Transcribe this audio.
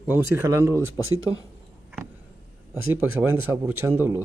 Vamos a ir jalando despacito, así para que se vayan desabrochando